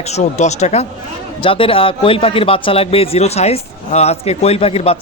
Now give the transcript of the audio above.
110 টাকা। যাদের কোয়েল পাখির বাচ্চা লাগবে জিরো সাইজ, আজকে কোয়েল পাখির বাচ্চা।